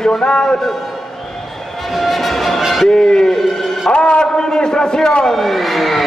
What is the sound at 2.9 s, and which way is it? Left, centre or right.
A man's voice, centre.